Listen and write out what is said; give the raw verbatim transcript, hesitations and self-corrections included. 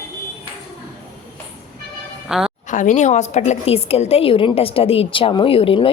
హవిని హాస్పిటల్కి తీసుకెళ్తే urine test అది ఇచ్చాము. యూరిన్లో.